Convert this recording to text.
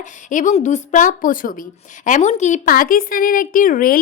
এবং দুষ্প্রাপ্য ছবি। এমনকি পাকিস্তানের একটি রেল।